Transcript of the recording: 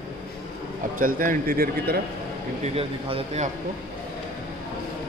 अब चलते हैं इंटीरियर की तरफ, इंटीरियर दिखा देते हैं आपको।